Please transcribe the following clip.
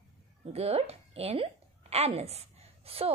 Good in anus. So